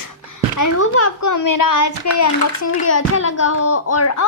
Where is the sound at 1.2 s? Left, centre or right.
Left.